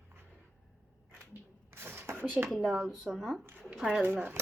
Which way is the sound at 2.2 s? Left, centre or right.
Right.